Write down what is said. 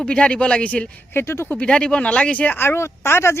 সুবিধা দিব লাগিছিল, সেইটোতো সুবিধা দিব নালাগিছিল। আৰু তাত আজি।